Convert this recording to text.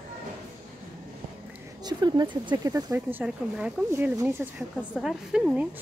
شوفوا البنات هاد الجاكيتات بغيت نشاركهم معكم ديال البنيتات بحال هكا الصغار فنين.